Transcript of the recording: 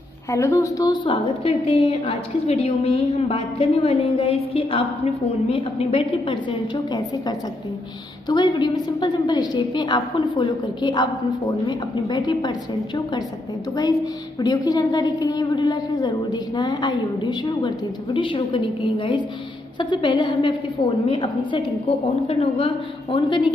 Hello दोस्तों, स्वागत करते हैं आज के इस वीडियो में। हम बात करने वाले हैं गाइस कि आप अपने फ़ोन में अपनी battery percent show कैसे कर सकते हैं। तो गाइस वीडियो में simple simple step में आपको उन्हें फॉलो करके आप अपने फ़ोन में अपनी battery percent show कर सकते हैं। तो गाइस वीडियो की जानकारी के लिए वीडियो लास्ट में ज़रूर देखना है। आइए वीडियो शुरू करते हैं। तो वीडियो शुरू करने के लिए गाइस सबसे पहले हमें अपने फ़ोन में अपनी सेटिंग को ऑन करना होगा। ऑन करने